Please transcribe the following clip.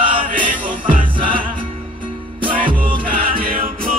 De comparsa, pues búscate un